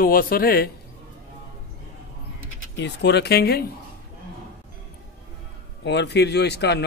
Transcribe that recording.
Washer है इसको रखेंगे और फिर जो इसका।